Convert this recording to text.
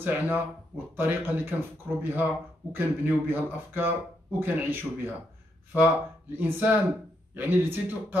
تاعنا والطريقة اللي كنفكروا بها وكنبنيو بها الأفكار وكنعيشوا بها. فالإنسان يعني اللي تيتلقى.